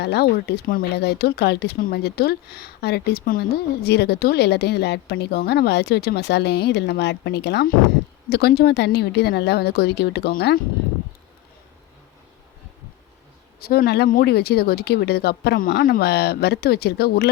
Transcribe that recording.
1 teaspoon மிளகாய்த்தூள், 1/4 teaspoon மஞ்சத்தூள், 1/2 teaspoon வந்து ஜீரகத்தூள் எல்லாத்தையும் இதில் ஆட் பண்ணிக்கோங்க. நம்ம அரைச்சி வச்ச மசாலையும் இதில் நம்ம ஆட் பண்ணிக்கலாம். இது கொஞ்சமாக தண்ணி விட்டு இதை நல்லா வந்து கொதிக்க விட்டுக்கோங்க. ஸோ நல்லா மூடி வச்சு இதை கொதிக்க விட்டதுக்கு அப்புறமா நம்ம வறுத்து வச்சுருக்க உருளை.